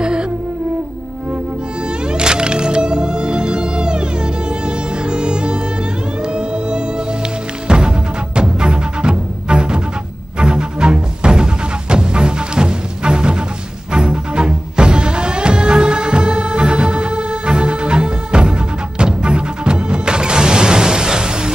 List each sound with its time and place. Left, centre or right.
0.0 s music: right
1.8 s music: right